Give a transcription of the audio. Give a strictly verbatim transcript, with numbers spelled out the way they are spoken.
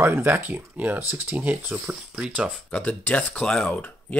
In vacuum. Yeah, sixteen hits, so pretty, pretty tough. Got the Death Cloud.